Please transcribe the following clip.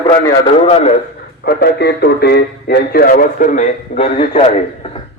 प्राणी आढळून आल्यास फटाके, तोटे यांचे आवाज करणे गरजेचे आहे.